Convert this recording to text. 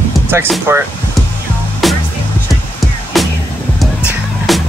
Tech support.